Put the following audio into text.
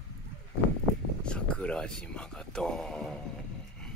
桜島がドーン。